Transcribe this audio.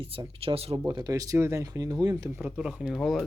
Під час роботи. Тобто цілий день хонінгуємо, температура хонінгола.